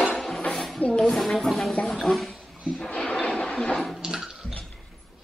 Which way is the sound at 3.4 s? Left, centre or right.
Centre.